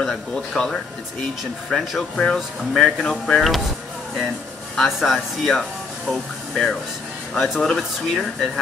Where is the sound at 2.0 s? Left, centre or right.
Centre.